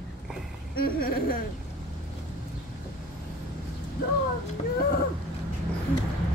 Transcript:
No, no.